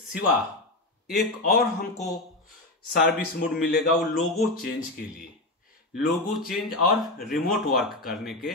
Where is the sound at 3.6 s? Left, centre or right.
Left.